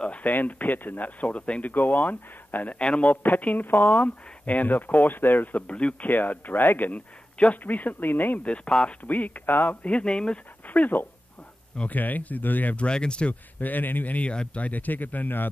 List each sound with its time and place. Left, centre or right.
0.0 s speech: left
0.3 s speech: left
1.7 s speech: left
5.7 s speech: left
6.0 s speech: left
6.9 s a man's voice: left
7.6 s speech: left
8.5 s speech: centre
9.0 s speech: left
9.8 s speech: left
10.7 s speech: left
12.7 s speech: centre
13.3 s speech: left
14.6 s speech: left